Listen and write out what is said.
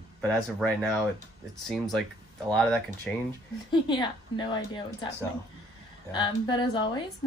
But as of right now, it seems like a lot of that can change. Yeah, no idea what's happening. So, yeah. But as always,